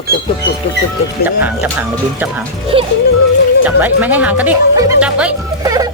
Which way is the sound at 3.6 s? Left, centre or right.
Centre.